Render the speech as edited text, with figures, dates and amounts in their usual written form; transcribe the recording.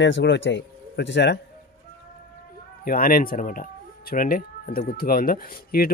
Onions కూడా వచ్చాయి. ఇప్పుడు చూసారా, ఇవి ఆనియన్స్ అనమాట. చూడండి ఎంత గుర్తుగా ఉందో. వీటి.